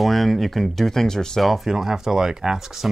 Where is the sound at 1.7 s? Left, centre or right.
Centre.